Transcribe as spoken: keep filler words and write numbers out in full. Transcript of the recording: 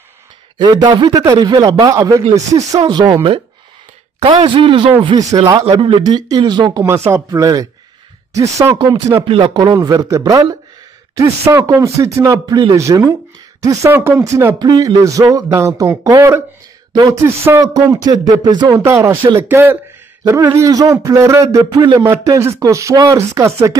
Et David est arrivé là-bas avec les six cents hommes. Quand ils ont vu cela, la Bible dit, ils ont commencé à pleurer. Tu sens comme tu n'as plus la colonne vertébrale. Tu sens comme si tu n'as plus les genoux. Tu sens comme tu n'as plus les os dans ton corps. Donc tu sens comme tu es dépaysé, on t'a arraché le cœur. La Bible dit, ils ont pleuré depuis le matin jusqu'au soir, jusqu'à ce que